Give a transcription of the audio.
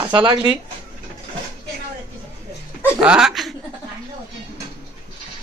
असा लागली. आ?